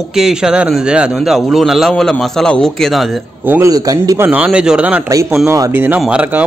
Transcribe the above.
Okay இஷாக தான் இருந்தது. அது வந்து அவ்வளோ நல்லாவும் இல்லை, மசாலா ஓகே தான். அது உங்களுக்கு கண்டிப்பாக நான்வெஜ்ஜோட தான் நான் ட்ரை பண்ணோம் அப்படின்னா மறக்காம.